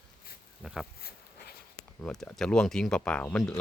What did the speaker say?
นะครับ จะร่วงทิ้งเปล่าๆมัน